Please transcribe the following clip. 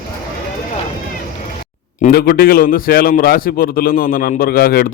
இந்த குட்டிகள் வந்து சேலம் ராசிபுரத்துலேருந்து வந்த நண்பருக்காக எடுத்து.